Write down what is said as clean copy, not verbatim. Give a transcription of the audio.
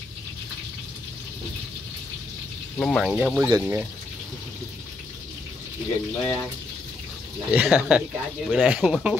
Nó mặn chứ không có gừng nha. Gừng mê ăn. Bữa nay ăn mắm.